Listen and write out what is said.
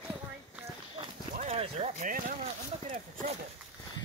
My eyes are up, man. I'm looking out for trouble.